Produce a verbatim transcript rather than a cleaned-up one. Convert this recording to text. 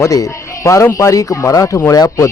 मध्ये पारंपरिक मराठमोळ्या पद्धत.